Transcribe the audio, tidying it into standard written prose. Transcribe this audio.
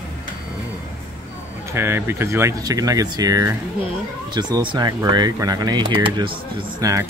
Okay, because you like the chicken nuggets here. Just a little snack break. We're not going to eat here, just snack.